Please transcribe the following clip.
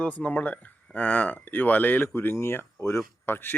ദിവസം നമ്മുടെ ഈ വലയിൽ കുരുങ്ങിയ ഒരു പക്ഷി.